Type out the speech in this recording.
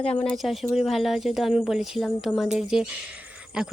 কেমন আছো? আশা করি ভালো আছো। তো আমি বলেছিলাম তোমাদের যে এখন।